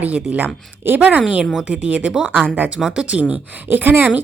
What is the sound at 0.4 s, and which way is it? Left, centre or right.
Speech, right.